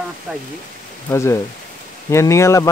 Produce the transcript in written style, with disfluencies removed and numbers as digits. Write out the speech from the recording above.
बाँस चाहियो। हजुर। यहाँ निगाला।